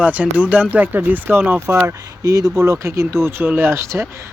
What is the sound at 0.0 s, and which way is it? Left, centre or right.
Speech, centre.